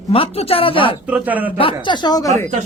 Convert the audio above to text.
মাত্র 4000। মাত্র 4000 টাকা। বাচ্চা সহকারে। বাচ্চা।